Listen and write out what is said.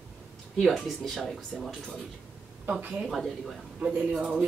Hiyo at least nishawahi kusema watoto wawili. Majaliwa ya Mungu. Majaliwa wawili.